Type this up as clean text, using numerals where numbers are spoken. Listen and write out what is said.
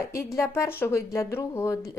І для першого, і для другого.